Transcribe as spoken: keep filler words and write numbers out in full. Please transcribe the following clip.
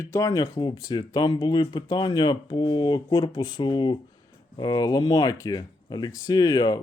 Питання, хлопці. Там були питання по корпусу е, Ламаки Алексея.